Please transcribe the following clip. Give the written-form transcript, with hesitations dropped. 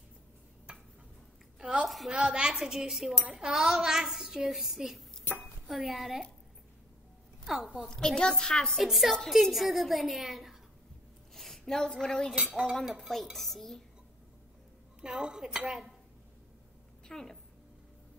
Oh, well, that's a juicy one. Oh, that's juicy. Look at it. Oh, well. It does have some. It's soaked into the banana. No, it's literally just all on the plate, see? No, it's red. Kind of.